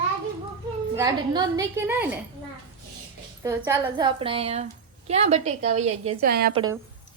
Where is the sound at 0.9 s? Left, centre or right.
Centre.